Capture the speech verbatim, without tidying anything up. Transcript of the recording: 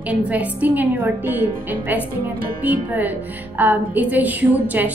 Investing in your team, investing in the people um, is a huge gesture.